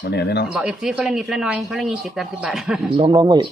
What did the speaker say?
บ่แน่เลยเนาะ บอกเอฟซีคนละนิดละหน่อย คนละ 20 30 บาท ลองไว้